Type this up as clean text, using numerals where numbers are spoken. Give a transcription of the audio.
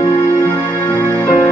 (no speech)